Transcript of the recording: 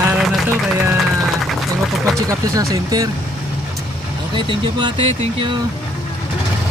Araw na to, kaya magpapacheck up siya sa center. Okay, thank you po ate, thank you.